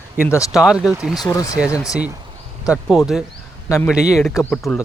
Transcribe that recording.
இந்த star health insurance agency தற்போது நம்மிடையே எடுக்கப்பட்டுள்ளது.